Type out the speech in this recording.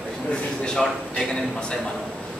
This is a shot taken in Masai Mara.